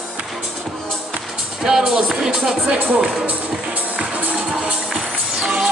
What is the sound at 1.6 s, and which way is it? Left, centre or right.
Music, centre.